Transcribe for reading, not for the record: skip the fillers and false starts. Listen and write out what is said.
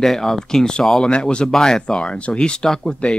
King Saul, and that was Abiathar. And so he stuck with David.